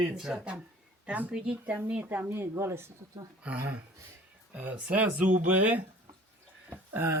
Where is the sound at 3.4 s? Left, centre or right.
Centre.